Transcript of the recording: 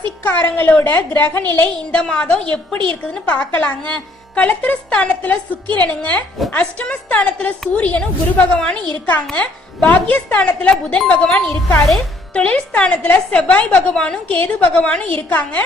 ராசிக்காரங்களோட கிரகநிலை இந்த மாதம் எப்படி இருக்குதுன்னு பார்க்கலாங்க. கலத்திரஸ்தானத்துல சுக்கிரனுங்க, அஷ்டமஸ்தானத்துல சூரியனும் குரு பகவானும் இருக்காங்க. பாக்யஸ்தானத்துல புதன் பகவான் இருக்காரு. தொழில் ஸ்தானத்துல செவ்வாய் பகவானும் கேது பகவானும் இருக்காங்க.